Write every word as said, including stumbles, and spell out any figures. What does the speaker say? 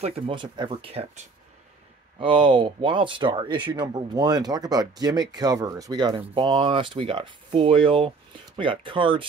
Like the most I've ever kept. Oh, Wildstar, issue number one. Talk about gimmick covers. We got embossed, we got foil, we got card.